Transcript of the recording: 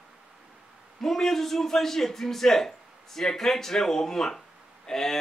Momma yɛnsusu mfa nhyɛ yɛn tirim sɛ, sɛ yɛkan kyerɛ wɔn a.